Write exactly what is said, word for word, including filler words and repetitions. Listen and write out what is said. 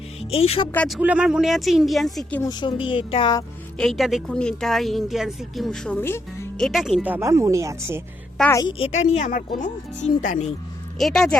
এই সব গাছগুলো আমার মনে আছে। ইন্ডিয়ান সিকি মুসম্বি, এটা, এইটা দেখুন, এটা ইন্ডিয়ান সিকি মুসম্বি, এটা কিন্তু আমার মনে আছে, তাই এটা নিয়ে আমার কোনো চিন্তা নেই। এটা।